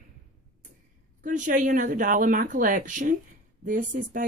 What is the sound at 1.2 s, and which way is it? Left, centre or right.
Speech, right.